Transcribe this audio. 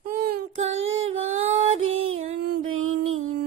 உம் கல்வாரி அன்பை.